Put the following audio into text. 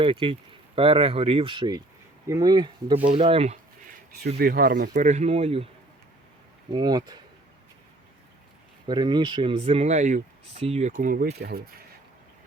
Який перегорівший. І ми додаємо сюди гарно перегною. От. Перемішуємо з землею, з цією, яку ми витягли.